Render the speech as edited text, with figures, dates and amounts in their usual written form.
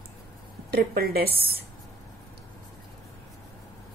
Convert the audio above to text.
Triple DES.